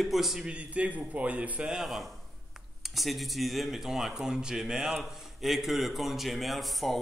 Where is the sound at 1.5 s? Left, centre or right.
Centre.